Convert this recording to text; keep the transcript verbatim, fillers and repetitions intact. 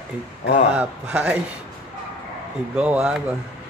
Ó. Rapaz, igual água.